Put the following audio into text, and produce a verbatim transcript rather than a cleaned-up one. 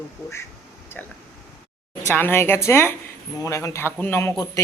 উপোস। চলো, চান হয়ে গেছে, মোর এখন ঠাকুর নম করতে।